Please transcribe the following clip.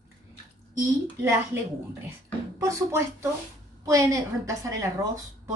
y las legumbres. Por supuesto, pueden reemplazar el arroz por